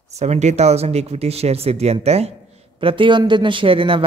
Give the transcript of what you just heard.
70,000 equity shares ಇದೆಯಂತೆ. ಪ್ರತಿಯೊಂದಿನ ಶೇರಿನ.